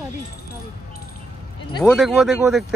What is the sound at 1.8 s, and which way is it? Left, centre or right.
Speech, centre.